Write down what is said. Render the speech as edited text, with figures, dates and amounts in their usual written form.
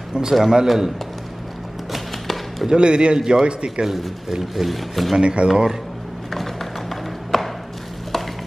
Vamos a llamarle el, pues yo le diría el joystick, el manejador.